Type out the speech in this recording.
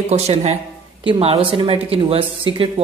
Question है कि Marvel Cinematic Universe Secret.